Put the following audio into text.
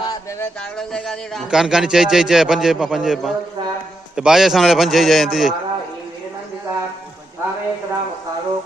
కానీ కానీ చేయి చేయి చేయి, పని చేయపా, పని చేయపా. బాగా చేస్తాను, పని చేయి చేయి, ఎంత చేయి.